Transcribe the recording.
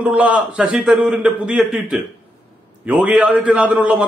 ശശി തരൂരിന്റെ പുതിയ ട്വീറ്റ്, യോഗി ആദിത്യനാഥിനുള്ള.